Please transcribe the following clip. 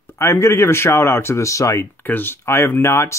I'm going to give a shout out to this site because I have not